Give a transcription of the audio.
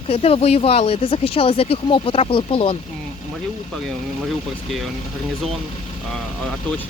Де ви воювали, де захищали, за яких умов потрапили в полон? Маріуполі, Маріупольський гарнізон, оточення.